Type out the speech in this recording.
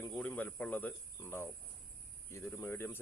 കൂടിയും വലിപ്പമുള്ളത് ഉണ്ടാവും. ഇതൊരു മീഡിയം.